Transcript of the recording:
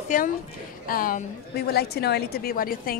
Film. We would like to know a little bit what you think.